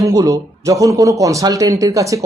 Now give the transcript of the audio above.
গুলো যখন কোনো কনসালটেন্টের কাছে।